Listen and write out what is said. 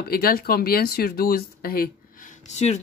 Égale combien sur 12؟ اهي sur.